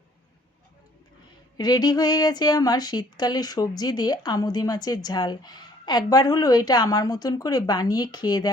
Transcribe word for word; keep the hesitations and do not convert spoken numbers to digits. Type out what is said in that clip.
Ready হয়ে গেছে আমার শীতকালে সবজি দিয়ে আমুদি মাছের ঝাল। একবার হলেও এটা আমার মতন করে বানিয়ে খেয়ে।